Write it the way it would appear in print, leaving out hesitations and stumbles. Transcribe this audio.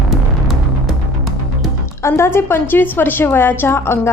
अंदाजे 25 वर्षे वयाच्या.